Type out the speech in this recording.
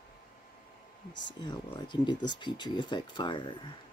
Let's see how well I can do this Petri effect fire.